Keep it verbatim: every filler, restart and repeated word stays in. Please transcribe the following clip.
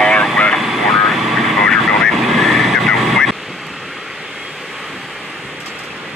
Far west corner exposure building. If the